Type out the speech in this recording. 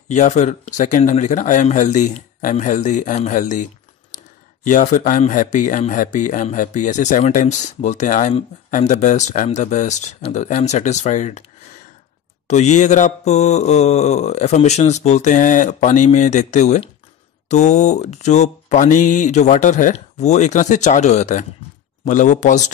या फिर सेकंड हमने लिखा ना I am healthy, I am healthy, I am healthy, या फिर I am happy, I am happy, I am happy, ऐसे 7 टाइम्स बोलते हैं। I am the best, I am the best, I am satisfied. तो ये अगर आप एफर्मेशंस बोलते हैं पानी में देखते हुए, तो जो पानी, जो वाटर है वो एक तरह से चार्ज हो जाता है, मतलब वो पॉजिटिव।